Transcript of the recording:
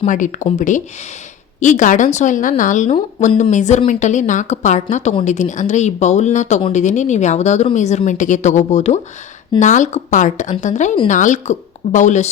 ಮಾಡಿ ಇಟ್ಕೊಂಬಿಡಿ. ಈ ಗಾರ್ಡನ್ ಸಾಯಿಲ್ನ ನಾನು ಒಂದು ಮೆಜರ್ಮೆಂಟಲ್ಲಿ 4 ಪಾರ್ಟ್ನ ತೊಗೊಂಡಿದ್ದೀನಿ. ಅಂದರೆ ಈ ಬೌಲ್ನ ತೊಗೊಂಡಿದ್ದೀನಿ, ನೀವು ಯಾವುದಾದ್ರೂ ಮೆಜರ್ಮೆಂಟಿಗೆ ತೊಗೋಬೋದು. 4 ಪಾರ್ಟ್ ಅಂತಂದರೆ 4 ಬೌಲಷ್ಟು.